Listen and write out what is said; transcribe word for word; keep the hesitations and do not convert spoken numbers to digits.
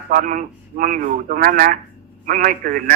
ตอนมึงมึงอยู่ตรงนั้นนะมึงไม่ตื่นนะ